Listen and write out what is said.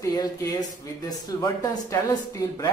Tail case with this Silverton stainless steel.